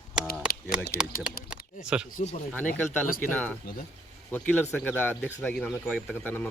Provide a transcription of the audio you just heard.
ಹೇಳೋಕ್ಕೆ ಇಚ್ಛೆ. ಸರ್. ಆನೇಕಲ್ ತಾಲೂಕಿನ ವಕೀಲರ ಸಂಘದ ಅಧ್ಯಕ್ಷರಾಗಿ ನೇಮಕವಾಗಿರ್ತಕ್ಕಂಥ ನಮ್ಮ.